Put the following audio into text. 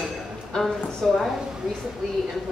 So I recently implemented.